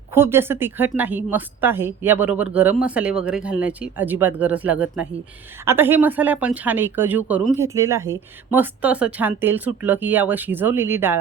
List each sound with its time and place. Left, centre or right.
0.1 s speech: centre